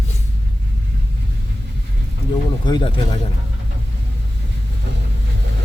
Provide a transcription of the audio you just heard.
요거는 거의 다 돼가잖아.